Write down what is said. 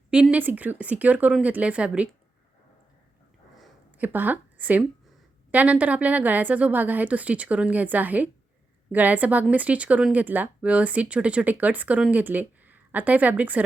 पिनने secure करून घेतलं आहे फॅब्रिक. हे पहा सेम. त्यानंतर आपल्याला गळ्याचा जो भाग आहे तो स्टिच करून घ्यायचा आहे. गळ्याचा भाग मी स्टिच करून घेतला, व्यवस्थित छोटे छोटे कट्स करून घेतले. आता हे फॅब्रिक सरळ.